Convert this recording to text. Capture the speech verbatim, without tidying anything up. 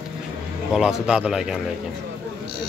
Bolasi dadil ekan lekin.